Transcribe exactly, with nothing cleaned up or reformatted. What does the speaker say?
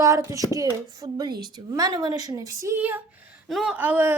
Карточки футболістів. В мене вони ще не всі є. Ну, але.